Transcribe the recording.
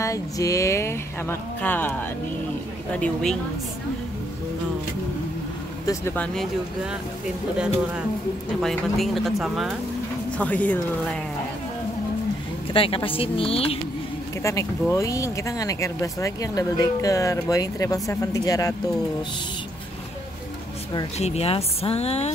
J sama K nih, kita di Wings. Terus depannya juga pintu darurat. Yang paling penting dekat sama toilet. Kita naik apa sih nih? Kita naik Boeing, kita nggak naik Airbus lagi yang double decker, Boeing 777-300. Seperti biasa.